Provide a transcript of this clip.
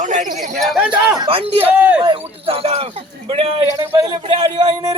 ஏண்டா? வண்டி விட்டுட்டாங்க. இப்படியா எனக்கு பதில் இப்படியே அடி வாங்கினு.